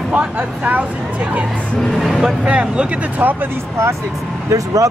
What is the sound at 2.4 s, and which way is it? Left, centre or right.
Speech, right.